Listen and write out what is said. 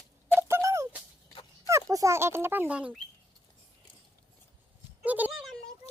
എടുക്കണ്ടെന്ന്. അപ്പൂസ് ഏട്ടന്റെ പന്താണ്. ഇതിൽ.